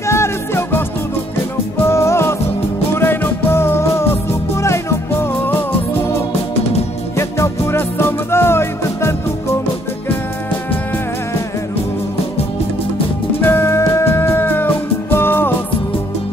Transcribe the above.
Se eu gosto do que não posso, porém não posso, porém não posso. E até o coração me dói de tanto como te quero. Não posso.